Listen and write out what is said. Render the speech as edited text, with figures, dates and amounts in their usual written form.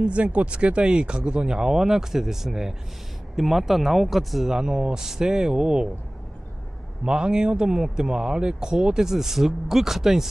然こうつけたい角度に合わなくてですね。でまたなおかつステーを曲げようと思っても、あれ鋼鉄ですっごい硬いんです。